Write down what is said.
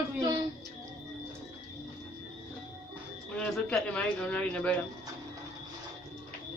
When you forget them, I don't know, brother.